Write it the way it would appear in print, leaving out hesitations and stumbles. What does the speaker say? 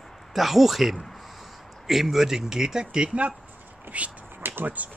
Da hochheben. Ebenbürtigen Gegner. Mal kurz.